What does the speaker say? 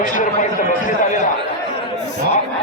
200 रुपयाचं बक्षीस आलेला.